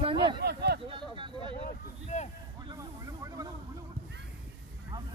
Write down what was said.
Saniye.